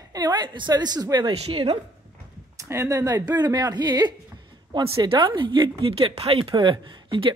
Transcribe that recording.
Anyway, so this is where they sheared them, and then they'd boot them out here. Once they're done, you'd get pay per.